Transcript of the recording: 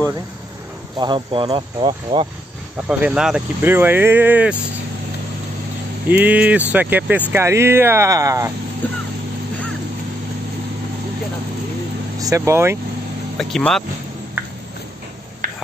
Hein? Ó, rampando, ó, ó, ó. Dá pra ver nada, que breu é esse? Isso aqui é pescaria! Isso é bom, hein? Olha que mato.